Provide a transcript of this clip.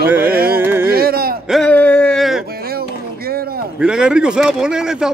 No peleo como quiera. No peleo como quiera. Mira qué rico se va a poner esta.